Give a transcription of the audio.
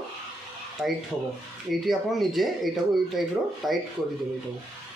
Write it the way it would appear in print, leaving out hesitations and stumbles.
Tight ହେବ। ଏଇଠି ଆପଣ ନିଜେ ଏଇଟାକୁ ଏଇ ଟାଇପ୍ର ଟାଇଟ୍ କରିଦେବେ ଏଇଟାକୁ।